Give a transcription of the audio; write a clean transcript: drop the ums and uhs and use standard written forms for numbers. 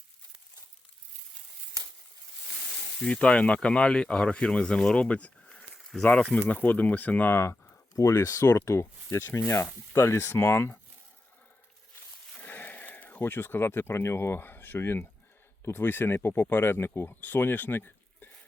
Вітаю на каналі агрофірми Землеробець. Зараз ми знаходимося на полі сорту ячменя Талісман. Хочу сказати про нього, що він тут висіяний по попереднику соняшник.